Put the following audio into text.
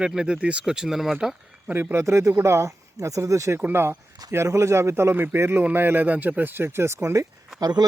అయితే తీసుకొచ్చిందనమాట. మరి ప్రతి రైతు కూడా అశ్రద్ధ చేయకుండా ఈ అర్హుల జాబితాలో మీ పేర్లు ఉన్నాయా లేదా అని చెప్పేసి చెక్ చేసుకోండి. అర్హుల